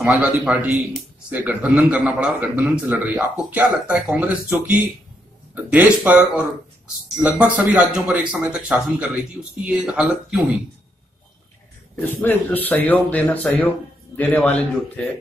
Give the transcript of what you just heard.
Samajwadi party से गठबंधन करना पड़ा और गठबंधन से लड़ रही है। आपको क्या लगता है, कांग्रेस जो कि देश पर और लगभग सभी राज्यों पर एक समय तक शासन कर रही थी, उसकी ये हालत क्यों हुई? इसमें जो सहयोग देने वाले जो थे।